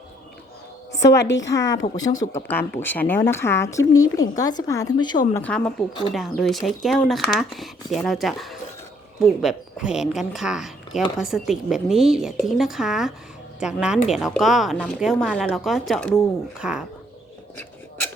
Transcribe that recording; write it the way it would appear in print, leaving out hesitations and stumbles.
สวัสดีค่ะพบกับช่องสุขกับการปลูก Channel นะคะ คลิปนี้พี่เหน่งก็จะพาท่านผู้ชมนะคะ มาปลูกพลูด่างโดยใช้แก้วนะคะ เดี๋ยวเราจะ ปลูกแบบแขวนกันค่ะ แก้วพลาสติกแบบนี้อย่าทิ้งนะคะ จากนั้นเดี๋ยวเราก็นำแก้วมาแล้วเราก็เจาะรูค่ะ